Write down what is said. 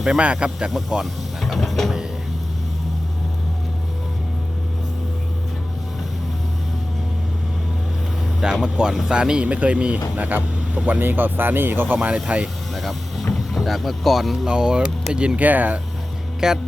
ไปมากครับจากเมื่อก่อนนะครับนี่ จากเมื่อก่อนซานี่ไม่เคยมีนะครับ ทุกวันนี้ก็ซานี่ก็เข้ามาในไทยนะครับ จากเมื่อก่อนเราได้ยินแค่